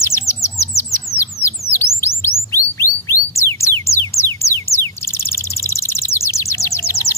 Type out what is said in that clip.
(no speech)